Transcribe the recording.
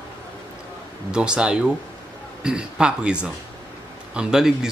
Don sa yo pa prezan. Anndan legliz.